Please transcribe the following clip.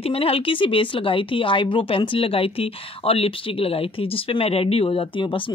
मैंने हल्की सी बेस लगाई थी, आईब्रो पेंसिल लगाई थी और लिपस्टिक लगाई थी, जिस पे मैं रेडी हो जाती हूँ बस।